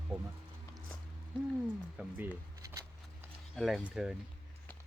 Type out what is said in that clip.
ผมอะ ซอมบี้ อะไรของเธอนี่